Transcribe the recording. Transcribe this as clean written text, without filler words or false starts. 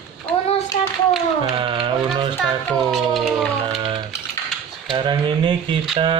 Unos Taco. Nah, Unos Taco. Nah, sekarang ini kita